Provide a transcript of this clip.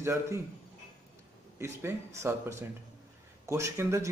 हज़ार थी, इस पे 7%। कोष के अंदर।